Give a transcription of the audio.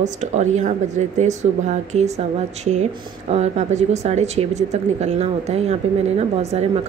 और यहाँ बज रहे थे सुबह के 6:15 और पापा जी को 6:30 बजे तक निकलना होता है। यहाँ पे मैंने ना बहुत सारे।